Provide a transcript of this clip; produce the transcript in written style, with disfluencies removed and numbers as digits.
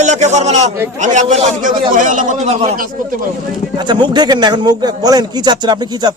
কেউ করবে না। আমি একবার বলছি, কেউ কিছু হয়ে করতে পারবো না। আচ্ছা, মুখ ঢেকেন না এখন, মুখ বলেন কি চাচ্ছেন আপনি, কি চাচ্ছেন?